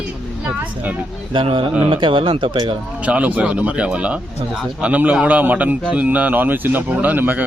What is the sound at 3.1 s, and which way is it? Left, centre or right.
Speech, right.